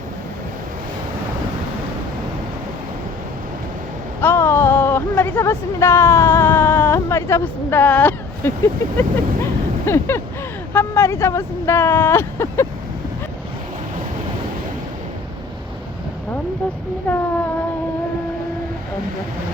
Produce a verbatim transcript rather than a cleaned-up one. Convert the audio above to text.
어, 한 마리 잡았습니다. 한 마리 잡았습니다. 한 마리 잡았습니다. 던졌습니다. 던졌습니다.